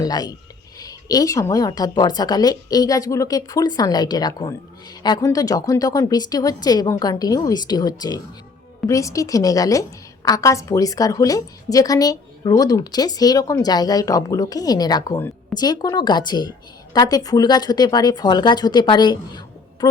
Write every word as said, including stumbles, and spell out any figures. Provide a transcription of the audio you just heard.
Light. এই সময় অর্থাৎ বর্ষাকালে এই গাছগুলোকে ফুল সানলাইটে রাখুন। এখন তো যখন তখন বৃষ্টি হচ্ছে এবং কন্টিনিউ বৃষ্টি হচ্ছে। বৃষ্টি থেমে গেলে, আকাশ পরিষ্কার হলে যেখানে রোদ উঠছে সেই রকম জায়গায় টবগুলোকে এনে রাখুন। যে কোনো গাছে, তাতে ফুল গাছ হতে পারে, ফল গাছ হতে পারে।